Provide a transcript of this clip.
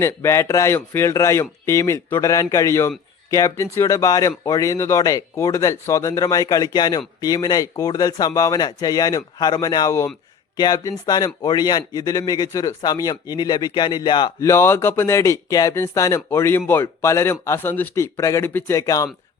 ബാറ്ററായും ഫീൽഡറായും ടീമിൽ തുടരാൻ കഴിയും. ക്യാപ്റ്റൻസിയുടെ ഭാരം ഒഴിയുന്നതോടെ കൂടുതൽ സ്വതന്ത്രമായി കളിക്കാനും ടീമിനായി കൂടുതൽ സംഭാവന ചെയ്യാനും ഹർമനാവും. ക്യാപ്റ്റൻ സ്ഥാനം ഒഴിയാൻ ഇതിലും മികച്ചൊരു സമയം ഇനി ലഭിക്കാനില്ല. ലോകകപ്പ് നേടി ക്യാപ്റ്റൻ സ്ഥാനം ഒഴിയുമ്പോൾ പലരും അസന്തുഷ്ടി പ്രകടിപ്പിച്ചേക്കാം.